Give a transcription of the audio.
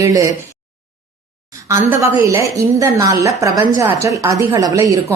7. அந்த வகையில இந்த நாள்ல பிரபஞ்ச ஆற்றல் அதிக அளவுல இருக்கும்.